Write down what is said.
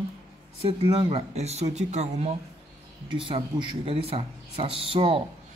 Cette langue-là est sortie carrément de sa bouche. Regardez ça, ça sort.